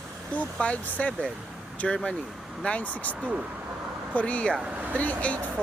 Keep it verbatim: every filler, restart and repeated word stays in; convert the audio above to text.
two five seven, Germany nine six two, Korea three eight four.